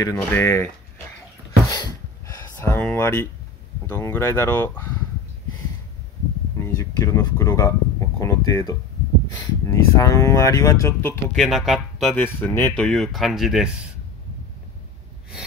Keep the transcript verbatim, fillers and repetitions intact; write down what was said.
るので、さん割、どんぐらいだろう。にじゅっキロの袋がこの程度。に、さん割はちょっと溶けなかったですねという感じです。